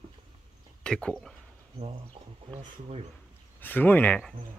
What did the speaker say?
てこ。うわあ、ここはすごいわ。すごいね。